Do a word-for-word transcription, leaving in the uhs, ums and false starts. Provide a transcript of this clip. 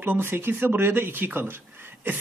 Toplamı sekiz ise buraya da iki kalır. E